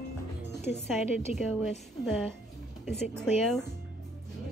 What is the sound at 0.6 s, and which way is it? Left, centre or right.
A woman's voice, centre.